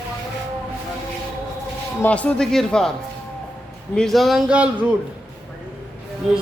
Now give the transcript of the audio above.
মাসুদিঘির পার, Mirzajangal road.